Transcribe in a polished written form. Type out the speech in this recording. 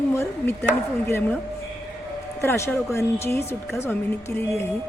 मित्रांनी फोन केल्यामुळं. तर अशा लोकांचीही सुटका स्वामींनी केलेली आहे.